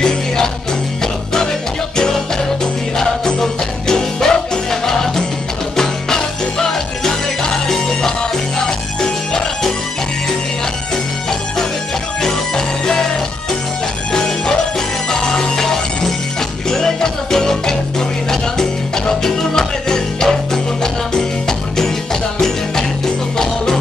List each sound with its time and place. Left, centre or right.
1.0 s music: centre
2.6 s music: centre
12.2 s music: centre
14.1 s music: left